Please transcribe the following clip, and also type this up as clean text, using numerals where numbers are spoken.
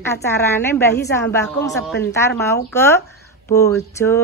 Acarane Mbah Yi sama Mbah Kung sebentar mau ke Bojo.